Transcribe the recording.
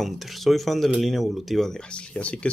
Haunter. Soy fan de la línea evolutiva de Gastly, así que